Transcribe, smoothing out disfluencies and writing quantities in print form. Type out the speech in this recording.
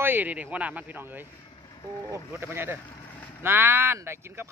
ย นี่ๆ หัวหน้ามันพี่น้องเอ้ย โอ้ หลุดได้บ่ใหญ่เด้อ นั่น ได้กินกับ